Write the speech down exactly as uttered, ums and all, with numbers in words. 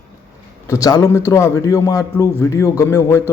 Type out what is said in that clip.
તો ચાલો મિત્રો, આ વિડીયોમાં આટલું. વિડીયો ગમ્યો હોય તો.